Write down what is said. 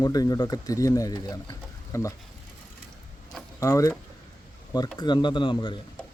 അങ്ങോട്ടും ഇങ്ങോട്ടൊക്കെ തിരിയുന്ന രീതിയാണ്. കണ്ടോ, ആ ഒരു വർക്ക് കണ്ടാൽ തന്നെ നമുക്കറിയാം.